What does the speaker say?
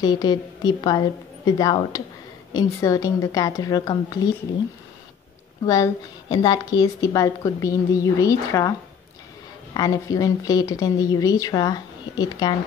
Inflated the bulb without inserting the catheter completely. Well, in that case, the bulb could be in the urethra, and if you inflate it in the urethra, it can